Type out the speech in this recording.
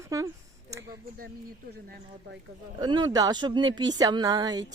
Треба буде мені теж, мабуть, отайка загородити. Ну да, щоб не пісяв на.